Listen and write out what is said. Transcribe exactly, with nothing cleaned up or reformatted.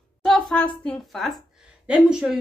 So first thing first, let me show you.